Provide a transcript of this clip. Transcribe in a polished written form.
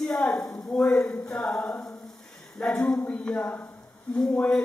A tu puerta, la lluvia muere.